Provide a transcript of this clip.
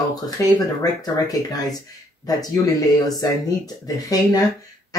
Gegeven. De rechter recognize dat jullie Leo's zijn niet degene.